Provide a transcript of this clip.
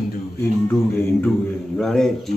Hindu, Hindu. Mulane.